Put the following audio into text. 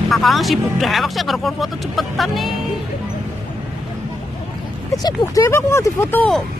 Kakang sibuk dewek sih ngerkon foto cepetan nih. Sibuk dewek mau difoto.